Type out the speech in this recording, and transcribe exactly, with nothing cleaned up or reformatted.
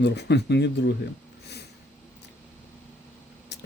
Нормально, ні другим.